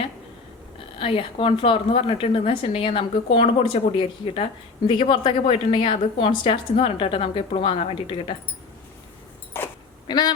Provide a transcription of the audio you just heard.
അയ്യ, കോൺഫ്ലോർ എന്ന് പറഞ്ഞിട്ടുണ്ടെന്ന് വെച്ചിട്ടുണ്ടെങ്കിൽ നമുക്ക് കോൺ പൊടിച്ച പൊടിയായിരിക്കും കേട്ടോ. ഇന്ത്യക്ക് പുറത്തൊക്കെ പോയിട്ടുണ്ടെങ്കിൽ അത് കോൺ സ്റ്റാർച്ച് എന്ന് പറഞ്ഞിട്ടോ നമുക്ക് എപ്പോഴും വാങ്ങാൻ വേണ്ടിയിട്ട് കേട്ടോ. പിന്നെ.